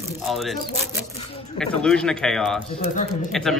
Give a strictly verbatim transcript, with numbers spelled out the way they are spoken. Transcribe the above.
All it is. It's Illusion of Chaos. It's a